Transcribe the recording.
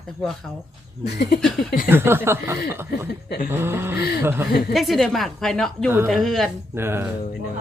แต่ผัวเขา จักสิได้มักไผเนาะ อยู่แต่เฮือน โดย โด